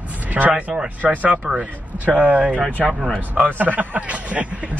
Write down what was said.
Tyrannosaurus. Triceratops. Try chopping rice. Oh, stop.